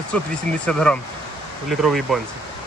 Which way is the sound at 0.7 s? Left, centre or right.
Centre.